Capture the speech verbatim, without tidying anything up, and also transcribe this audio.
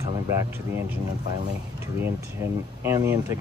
Coming back to the engine and finally to the engine and the intake.